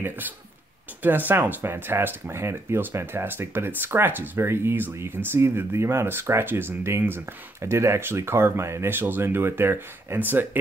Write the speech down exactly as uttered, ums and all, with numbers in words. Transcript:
It sounds fantastic in my hand, it feels fantastic, but it scratches very easily. You can see the, the amount of scratches and dings, and I did actually carve my initials into it there, and so